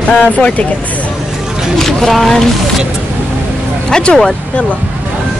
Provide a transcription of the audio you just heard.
Four tickets. شكرا. على الجوال يلا.